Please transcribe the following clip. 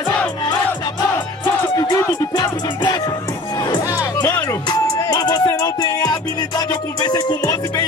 Uma arte da bola, só tipo grito do quadro do bloco. Mano, mas você não tem habilidade. Eu conversei com o Mozi bem.